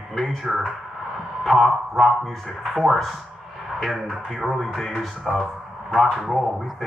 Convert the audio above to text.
Major pop rock music force in the early days of rock and roll. We think.